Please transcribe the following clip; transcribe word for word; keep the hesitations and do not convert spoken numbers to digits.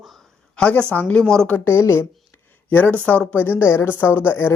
ಹಾಗೆ ಸಾಂಗ್ಲಿ ಮಾರುಕಟ್ಟೆಯಲ್ಲಿ ಎರಡು ಸಾವಿರ ರೂಪಾಯಿದಿಂದ ಎರಡು ಸಾವಿರದ ಎರಡು.